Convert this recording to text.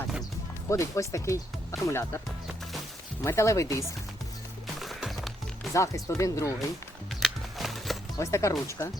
Входить ось такий акумулятор, металевий диск, захист один другий, ось така ручка.